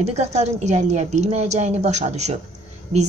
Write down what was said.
Qatarın irəliləyə bilməyəcəyini başa düşüb.